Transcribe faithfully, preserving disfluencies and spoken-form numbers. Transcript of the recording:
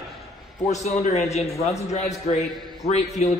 Four-cylinder engine, runs and drives great, great fuel.